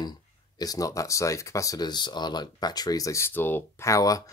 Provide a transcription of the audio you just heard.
It's not that safe. Capacitors are like batteries, they store power.